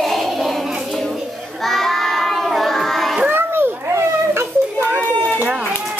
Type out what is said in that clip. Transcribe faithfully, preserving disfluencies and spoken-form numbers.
Mommy, I see Daddy. Yeah.